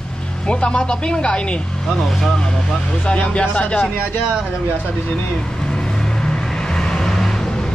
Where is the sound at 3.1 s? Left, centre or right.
Left.